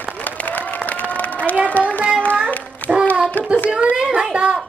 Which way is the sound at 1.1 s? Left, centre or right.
Left.